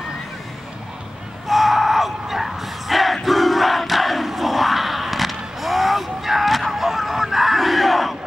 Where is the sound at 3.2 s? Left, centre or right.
Centre.